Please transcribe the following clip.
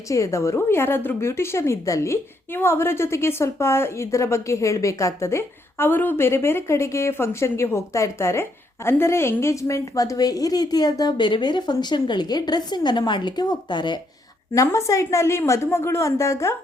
ಪರಿಚಯದವರು ಯಾರಾದರೂ ಬ್ಯೂಟಿಷಿಯನ್ ಇದ್ದಲ್ಲಿ ನೀವು ಅವರ ಜೊತೆಗೆ ಸ್ವಲ್ಪ ಇದರ ಬಗ್ಗೆ ಹೇಳಬೇಕಾಗ್ತದೆ. ಅವರು ಬೇರೆ ಬೇರೆ ಕಡೆಗೆ ಫಂಕ್ಷನ್ಗೆ ಹೋಗ್ತಾ ಇರ್ತಾರೆ. ಅಂದರೆ ಎಂಗೇಜ್ಮೆಂಟ್, ಮದುವೆ, ಈ ರೀತಿಯಾದ ಬೇರೆ ಬೇರೆ ಫಂಕ್ಷನ್ಗಳಿಗೆ ಡ್ರೆಸ್ಸಿಂಗನ್ನು ಮಾಡಲಿಕ್ಕೆ ಹೋಗ್ತಾರೆ. ನಮ್ಮ ಸೈಡ್ನಲ್ಲಿ ಮದುಮಗಳು ಅಂದಾಗ.